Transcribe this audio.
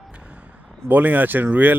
Bowling আছেন real.